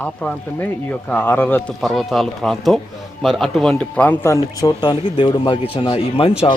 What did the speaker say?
ఆ ప్రాంతమే ఈ యొక్క అరారత్ పర్వతాల ప్రాంతం. మరి అటువంటి ప్రాంతాన్ని చూడటానికి దేవుడు మాకు ఇచ్చిన ఈ మంచి